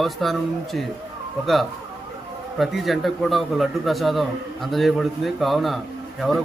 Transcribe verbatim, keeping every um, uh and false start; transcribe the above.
దేవస్థానం నుంచి ఒక ప్రతి జంటకు కూడా ఒక లడ్డు ప్రసాదం అందజేయబడుతుంది. కావున ఎవరు.